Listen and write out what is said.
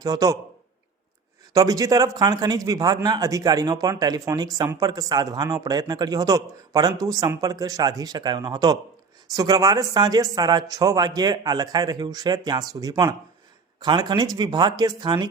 હતો. તો બીજી તરફ ખાણ ખનીજ વિભાગના અધિકારીનો પણ ટેલિફોનિક સંપર્ક સાધવાનો પ્રયત્ન કર્યો હતો, પરંતુ સંપર્ક સાધી શકાયો ન હતો. શુક્રવારે સાંજે 6:30 વાગ્યે આ લખાઈ રહ્યું છે ત્યાં સુધી પણ ખાણ ખનીજ વિભાગ કે સ્થાનિક